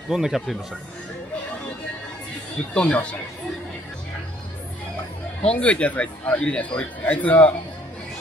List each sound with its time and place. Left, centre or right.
0.1 s speech: centre
2.7 s speech: centre
5.5 s speech: centre